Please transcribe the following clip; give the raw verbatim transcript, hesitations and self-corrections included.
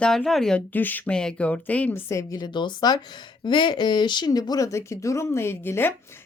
Derler ya, düşmeye gör, değil mi sevgili dostlar? Ve e, şimdi buradaki durumla ilgili.